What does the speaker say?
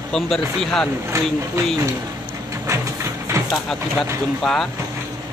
Pembersihan puing-puing sisa akibat gempa.